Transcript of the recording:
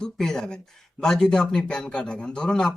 পেয়ে যাবেন। বা যদি আপনি প্যান কার্ড রাখেন, ধরুন।